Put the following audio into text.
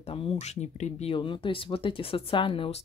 там муж не прибил. Ну, то есть вот эти социальные